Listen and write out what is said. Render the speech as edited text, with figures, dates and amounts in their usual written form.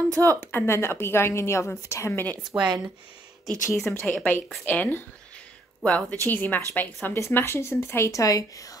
On top, and then that'll be going in the oven for 10 minutes when the cheese and potato bakes in. Well, the cheesy mash bakes. So I'm just mashing some potato.